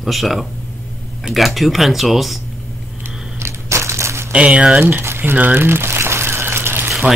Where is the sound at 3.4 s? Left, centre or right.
Right.